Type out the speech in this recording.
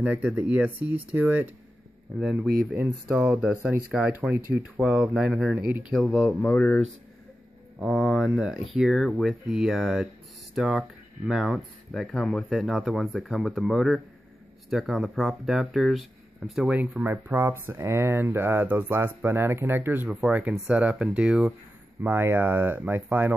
Connected the ESCs to it, and then we've installed the SunnySky 2212 980 kilovolt motors on here with the stock mounts that come with it, not the ones that come with the motor, stuck on the prop adapters. I'm still waiting for my props and those last banana connectors before I can set up and do my my final.